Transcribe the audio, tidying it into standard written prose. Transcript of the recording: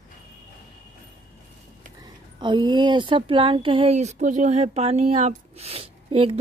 और ये ऐसा प्लांट है, इसको जो है पानी आप एक।